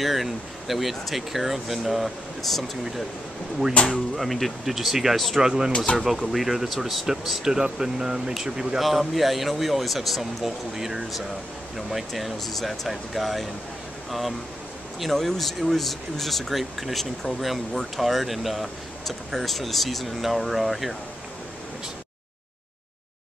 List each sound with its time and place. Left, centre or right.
0.0 s speech: centre
3.8 s speech: left
4.2 s speech: centre
5.4 s speech: centre
15.0 s speech: centre